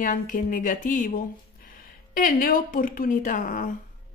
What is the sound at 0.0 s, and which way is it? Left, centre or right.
Speech, left.